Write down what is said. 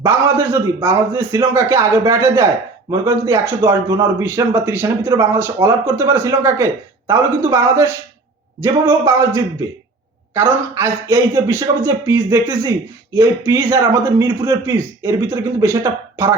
বাংলাদেশ যদি শ্রীলঙ্কাকে আগে ব্যাটে দেয়, মনে করেন যদি 110, 15, 20 রান বা 30 রানের ভিতরে বাংলাদেশ অল আউট করতে পারে শ্রীলঙ্কাকে, তাহলে কিন্তু বাংলাদেশ যেভাবে হোক বাংলাদেশ জিতবে। কারণ আজ এই যে বিশ্বকাপের যে পিচ দেখতেছি, এই পিচ আর আমাদের মিরপুরের পিচ, এর ভিতরে কিন্তু বেশি একটা ফারাক।